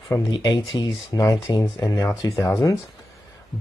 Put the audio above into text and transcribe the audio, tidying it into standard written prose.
From the 80s, 90s, and now 2000s.